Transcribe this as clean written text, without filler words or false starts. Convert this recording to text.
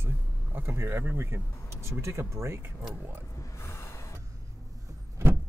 I'll come here every weekend. Should we take a break or what?